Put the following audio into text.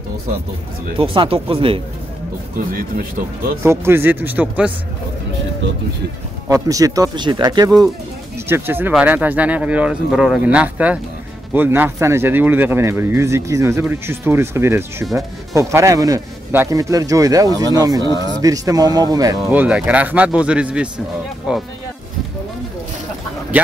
99lik. 99lik. 979. 979. 67 67. 67 67. Aka, bu chepchasini variant ожидания qilib bera olasizmi? Biror aka naqdda. Bo'ldi, naqd sanashadi, yo'lida qilib beraman. Bir 100 200 bo'lsa, bir 300 400 qilib berasiz tushib, ha. Xo'p, qarang, buni dokumentlar joyida, o'zingiz nomingiz o'tkazib berishda muammo bo'lmaydi. Bo'ldi aka, rahmat, bozoringiz bersin. Xo'p.